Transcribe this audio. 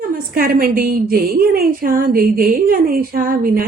నమస్కారం అండి. జై గణేష, జై జై గణేష.